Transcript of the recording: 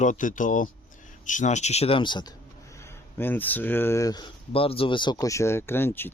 Obroty to 13700, więc bardzo wysoko się kręci.